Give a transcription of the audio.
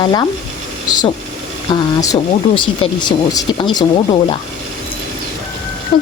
Dalam sup. Sup bodoh Siti tadi. Siti panggil sup bodoh lah.